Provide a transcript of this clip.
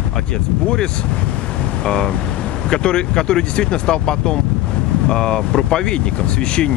Отец Борис, который действительно стал потом проповедником, священником.